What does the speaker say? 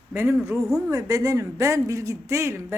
Benim ruhum ve bedenim. Ben bilgi değilim.